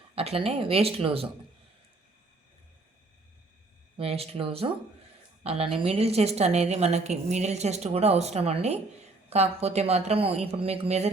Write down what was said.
అట్లనే waste loose, అలానే middle chest అనేది మనకి మిడిల్ చెస్ట్ కూడా అవసరం అండి. కాకపోతే మాత్రము ఇప్పుడు మీకు మెజర్.